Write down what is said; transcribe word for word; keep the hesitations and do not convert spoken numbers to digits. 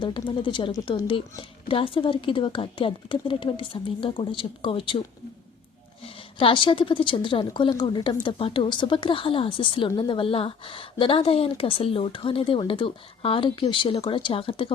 కుదరటం అనేది జరుగుతుంది. రాశి వారికి ఇది ఒక అతి అద్భుతమైనటువంటి సమయంగా కూడా చెప్పుకోవచ్చు. రాష్ట్రాధిపతి చంద్రుడు అనుకూలంగా ఉండటంతో పాటు శుభగ్రహాల ఆశీస్సులు ఉన్నందువల్ల ధనాదాయానికి అసలు లోటు అనేది ఉండదు. ఆరోగ్య విషయంలో కూడా జాగ్రత్తగా.